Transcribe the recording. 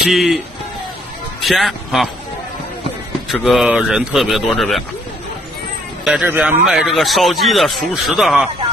7天啊，这个人特别多，这边，在这边卖这个烧鸡的、熟食的哈。